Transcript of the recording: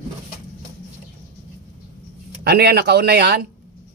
Ano yan? Nakauna yan?